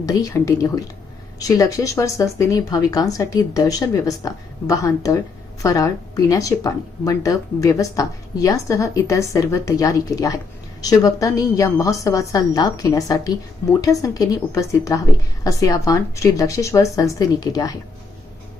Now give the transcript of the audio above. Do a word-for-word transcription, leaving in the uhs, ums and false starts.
दहीहंडीने होईल. श्री लक्षेश्वर संस्थेने भाविकांसाठी दर्शन व्यवस्था, वाहनतळ, फराळ, पिण्याचे पाणी, मंडप व्यवस्था यासह इतर सर्व तयारी केली आहे. शिवभक्तांनी या महोत्सवाचा लाभ घेण्यासाठी मोठ्या संख्येने उपस्थित राहावे, असे आवाहन श्री लक्षेश्वर संस्थेने केले आहे.